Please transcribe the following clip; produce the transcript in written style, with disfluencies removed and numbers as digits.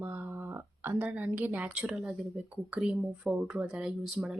ಅಂದರೆ ನನಗೆ ನ್ಯಾಚುರಲ್ ಆಗಿರಬೇಕು, ಕ್ರೀಮು ಪೌಡ್ರು ಅದೆಲ್ಲ ಯೂಸ್ ಮಾಡಲ್ಲ.